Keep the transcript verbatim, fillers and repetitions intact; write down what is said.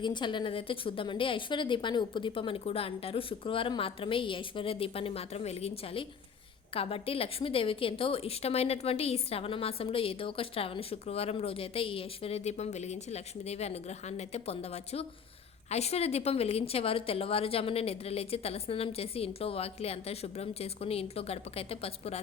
వెలిగించాలన్నది అయితే చూద్దామండి. ఐశ్వర్య దీపాన్ని ఉప్పు దీపం అని కూడా అంటారు. శుక్రవారం మాత్రమే ఈ ఐశ్వర్య దీపాన్ని మాత్రం వెలిగించాలి. కాబట్టి లక్ష్మీదేవికి ఎంతో ఇష్టమైనటువంటి ఈ శ్రావణ మాసంలో ఏదో ఒక శ్రావణ శుక్రవారం రోజైతే ఈ ఐశ్వర్య దీపం వెలిగించి లక్ష్మీదేవి అనుగ్రహాన్ని అయితే పొందవచ్చు. ఐశ్వర్య దీపం వెలిగించేవారు తెల్లవారుజామునే నిద్రలేచి తలస్నానం చేసి ఇంట్లో వాకిలి అంతా శుభ్రం చేసుకుని ఇంట్లో గడపకైతే పసుపు.